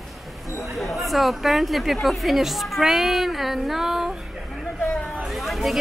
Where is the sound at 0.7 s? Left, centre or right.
Centre.